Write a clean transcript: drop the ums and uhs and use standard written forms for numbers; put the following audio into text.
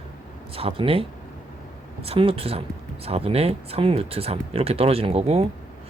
4분의 3 루트 3, 4분의 3 루트 3 이렇게 떨어지는 거고.